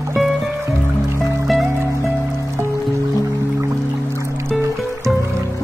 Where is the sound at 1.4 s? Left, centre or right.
Centre.